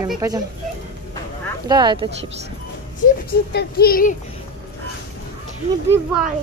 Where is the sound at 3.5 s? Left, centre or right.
Left.